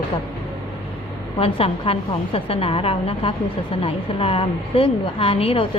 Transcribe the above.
กับ วันสำคัญของศาสนาเรานะคะ คือศาสนาอิสลาม ซึ่งดุอานี้เราจะ